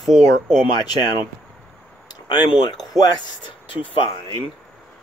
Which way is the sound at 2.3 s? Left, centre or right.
Left.